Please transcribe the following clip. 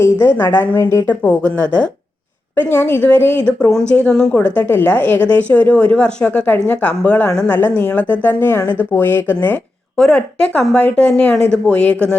ചെയ്ത് നടാൻ വേണ്ടിയിട്ട് പോകുന്നത്. ഇപ്പം ഞാൻ ഇതുവരെ ഇത് പ്രൂൺ ചെയ്തൊന്നും കൊടുത്തിട്ടില്ല. ഏകദേശം ഒരു വർഷമൊക്കെ കഴിഞ്ഞ കമ്പുകളാണ്. നല്ല നീളത്തിൽ തന്നെയാണ് ഇത് പോയേക്കുന്നത്. ഒരൊറ്റ കമ്പായിട്ട് തന്നെയാണ് ഇത് പോയേക്കുന്നത്.